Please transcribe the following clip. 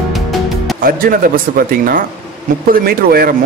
அர்ஜுன தபசு பார்த்தீங்கன்னா 30 மீட்டர் உயரமும்.